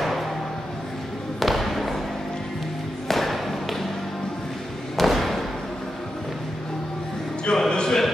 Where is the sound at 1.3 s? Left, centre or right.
Centre.